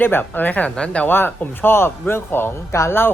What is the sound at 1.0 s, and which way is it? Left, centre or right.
A man's voice, left.